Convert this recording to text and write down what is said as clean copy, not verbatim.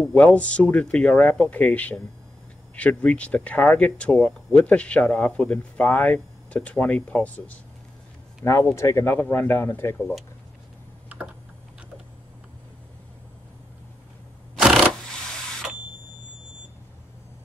Well suited for your application should reach the target torque with the shutoff within 5 to 20 pulses. Now we'll take another rundown and take a look.